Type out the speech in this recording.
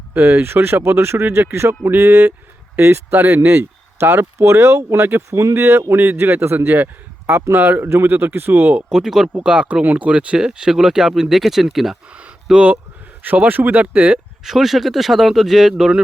এই সরিষা প্রদর্শনীর যে কৃষক উনি এই স্থানে নেই, তারপরেও ওনাকে ফোন দিয়ে উনি জিগাইতেছেন যে আপনার জমিতে তো কিছু ক্ষতিকর পোকা আক্রমণ করেছে, সেগুলো কি আপনি দেখেছেন কিনা। তো সবার সুবিধার্থে সরিষা ক্ষেত্রে সাধারণত যে ধরনের